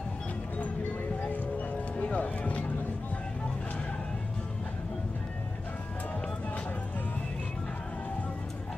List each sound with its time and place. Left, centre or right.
2.0 s music: left